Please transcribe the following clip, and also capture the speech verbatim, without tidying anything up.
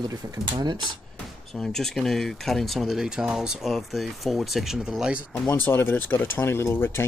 The different components. So I'm just going to cut in some of the details of the forward section of the laser. On one side of it, it's got a tiny little rectangular